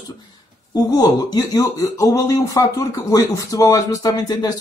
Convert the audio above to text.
O golo, houve ali um fator que o futebol às vezes também tem destas.